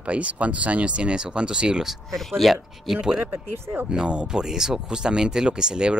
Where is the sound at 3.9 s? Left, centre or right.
Centre.